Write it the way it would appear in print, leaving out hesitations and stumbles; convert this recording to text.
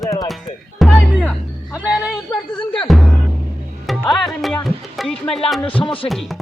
লাগছে। এই মিয়া, আপনি এনে ইট মারতেছেন কেন? আরে মিয়া, ইট মারলে আপনার সমস্যা কি?